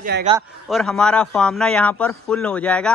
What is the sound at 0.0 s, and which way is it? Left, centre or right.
Speech, right.